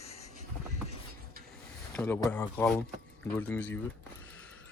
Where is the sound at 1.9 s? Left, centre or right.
Centre.